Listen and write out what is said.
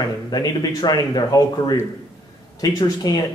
They need to be training their whole career. Teachers can't.